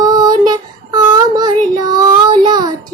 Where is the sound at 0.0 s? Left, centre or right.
Centre.